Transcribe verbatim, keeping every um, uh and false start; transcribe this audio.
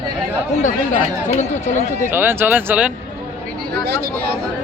কোনটা কোনটা? চলেন তো, চলেন তো দেখি। চলেন চলেন চলেন।